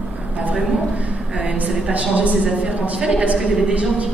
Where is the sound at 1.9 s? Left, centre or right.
Right.